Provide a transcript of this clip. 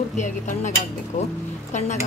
ಪೂರ್ತಿಯಾಗಿ ತಣ್ಣಗಾಗಬೇಕು. ತಣ್ಣಗ.